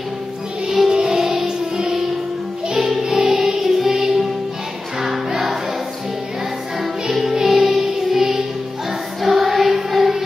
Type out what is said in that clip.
Pink Piggy 3, Pink Piggy 3, and Opera will sing us some Pink Piggy 3, a story for.